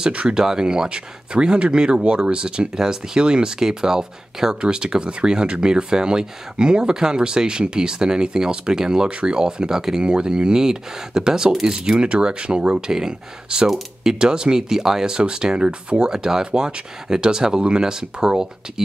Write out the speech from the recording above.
It's a true diving watch. 300 meter water resistant. It has the helium escape valve, characteristic of the 300 meter family. More of a conversation piece than anything else, but again, luxury often about getting more than you need. The bezel is unidirectional rotating, so it does meet the ISO standard for a dive watch, and it does have a luminescent pearl to